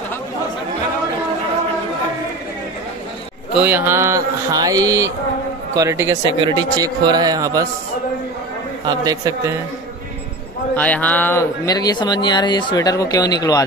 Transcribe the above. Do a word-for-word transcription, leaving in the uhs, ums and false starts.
तो यहाँ high quality का सिक्योरिटी चेक हो रहा है यहाँ बस, आप देख सकते हैं। हाँ, यहाँ मेरे को ये समझ नहीं आ रहा है ये स्वेटर को क्यों निकलवा।